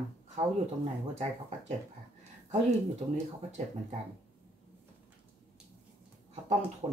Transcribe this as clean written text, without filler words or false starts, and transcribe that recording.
เขาอยู่ตรงไหนหัวใจเขาก็เจ็บค่ะ เขายืนอยู่ตรงนี้เขาก็เจ็บเหมือนกัน เขาต้องทน